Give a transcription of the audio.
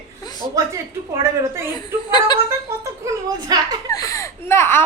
ও বলছে একটু পরে বেরোতে, একটু পরে বলতে কতক্ষণ বোঝায়? না।